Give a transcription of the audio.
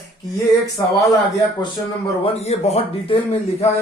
कि ये एक सवाल आ गया क्वेश्चन नंबर 1, ये बहुत डिटेल में लिखा है।